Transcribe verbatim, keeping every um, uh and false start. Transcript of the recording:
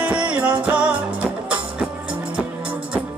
Nanga.